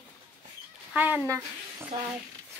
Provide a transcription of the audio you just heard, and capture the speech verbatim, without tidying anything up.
Hi Anna. Hi.